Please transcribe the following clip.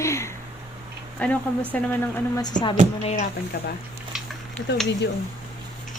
Ano, kamusta naman ang ano masasabi mo? Nahirapan ka ba? Ito, video. Oh.